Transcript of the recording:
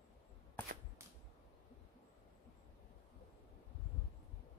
(no speech)